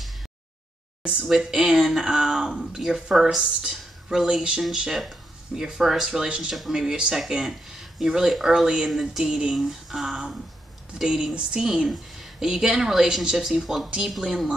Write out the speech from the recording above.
Within your first relationship, or maybe your second, you're really early in the dating scene, that you get in a relationship and you fall deeply in love.